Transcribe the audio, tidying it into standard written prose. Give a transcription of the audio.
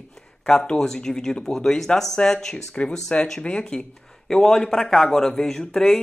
14 dividido por 2 dá 7. Escrevo 7 bem aqui. Eu olho para cá, agora vejo 3.